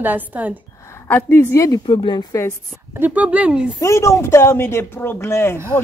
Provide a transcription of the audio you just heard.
Understand. At least hear the problem first. The problem is... They don't tell me the problem. All